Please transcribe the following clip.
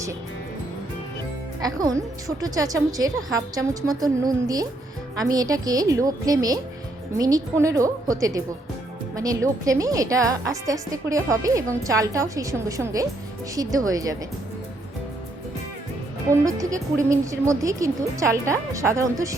এখন ছোটো চা চামচের হাফ চামচ মতো নুন দিয়ে আমি এটাকে লো ফ্লেমে মিনিট 15 হতে দেব। মানে লো ফ্লেমে এটা আস্তে আস্তে করে হবে এবং চালটাও সেই সঙ্গে সঙ্গে সিদ্ধ হয়ে যাবে। 15 থেকে 20 মিনিটের মধ্যেই কিন্তু চালটা সাধারণত।